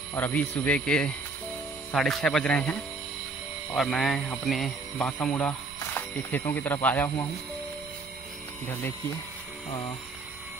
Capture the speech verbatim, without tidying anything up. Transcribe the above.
और अभी सुबह के साढ़े छः बज रहे हैं और मैं अपने बांसामुड़ा के खेतों की तरफ आया हुआ हूँ। इधर देखिए।